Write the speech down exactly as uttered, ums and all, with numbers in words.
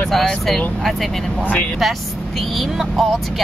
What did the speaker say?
So I say, I'd say Men in Black. See, best theme altogether.